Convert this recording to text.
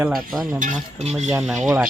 પેલા તો ને મસ્ત મજાના ઓળા.